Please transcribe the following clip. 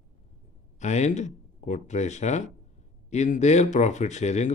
and Kotresha in their profit sharing.